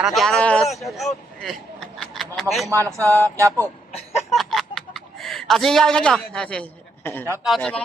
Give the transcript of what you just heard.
Charot, charot. Shout out. Mga magmamanok sa Quiapo. Ah, sige, ingat nyo. Ah, sige. Shout out sa mga